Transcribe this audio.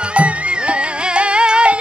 (no speech)